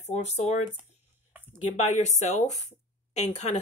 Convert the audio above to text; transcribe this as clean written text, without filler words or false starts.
Four of Swords, get by yourself and kind of